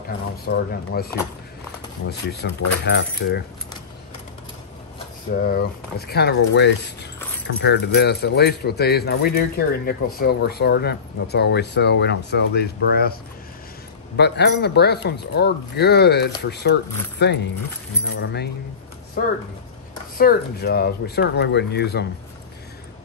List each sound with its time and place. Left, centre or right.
0.5 s speech: left
5.3 s speech: left
14.1 s speech: left
20.2 s speech: left